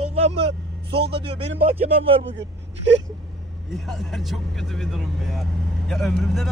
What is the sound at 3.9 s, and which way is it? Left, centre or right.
Speech, centre.